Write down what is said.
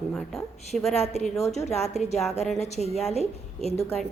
అన్నమాట. శివరాత్రి రోజు రాత్రి జాగరణ చెయ్యాలి. ఎందుకంటే.